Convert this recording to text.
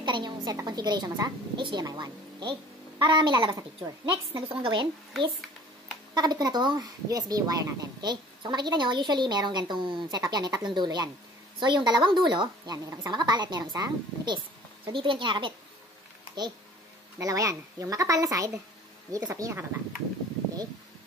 Ka rin yung setup configuration mo sa HDMI 1. Okay? Para may lalabas na picture. Next na gusto kong gawin is kakabit ko na tong USB wire natin. Okay? So kung makikita nyo, usually merong gantong setup yan. May tatlong dulo yan. So yung dalawang dulo, yan, merong isang makapal at merong isang manipis. So dito yan kinakabit. Okay? Dalawa yan. Yung makapal na side, dito sa pinakababa. Okay?